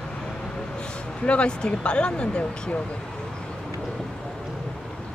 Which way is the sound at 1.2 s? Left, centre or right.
Left.